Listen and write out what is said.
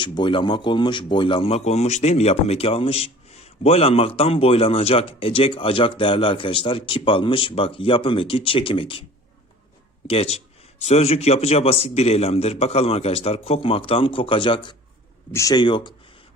Boylamak olmuş, boylanmak olmuş değil mi? Yapım eki almış. Boylanmaktan boylanacak, ecek, acak değerli arkadaşlar. Kip almış. Bak yapım eki, çekim eki. Geç. Sözcük yapıca basit bir eylemdir. Bakalım arkadaşlar, kokmaktan kokacak bir şey yok.